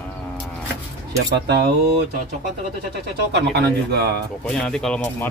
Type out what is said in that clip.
Siapa tahu cocokan, tergantung cocok-cocokan makanan juga. Pokoknya nanti kalau mau kemari.